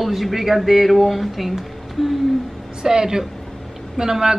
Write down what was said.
De brigadeiro ontem. Sério. Meu namorado